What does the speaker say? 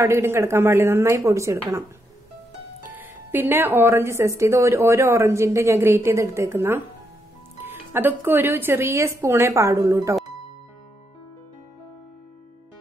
അവിടെ ഇവിടെയും കിടക്കാൻ പാടില്ല, നന്നായി പൊടിച്ചെടുക്കണം. പിന്നെ ഓറഞ്ച് സെസ്റ്റ്, ഇത് ഓരോ ഓറഞ്ചിന്റെ ഞാൻ ഗ്രേറ്റ് ചെയ്തെടുത്തേക്കുന്ന, അതൊക്കെ ഒരു ചെറിയ സ്പൂണേ പാടുള്ളൂ കേട്ടോ.